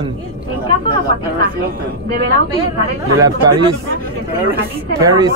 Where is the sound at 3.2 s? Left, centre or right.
Centre.